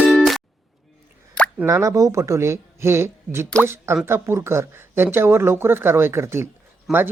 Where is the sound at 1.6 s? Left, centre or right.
Right.